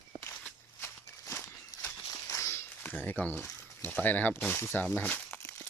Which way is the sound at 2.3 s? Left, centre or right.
Left.